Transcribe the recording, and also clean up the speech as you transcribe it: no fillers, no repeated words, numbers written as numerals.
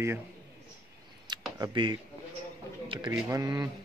अभी तकरीबन।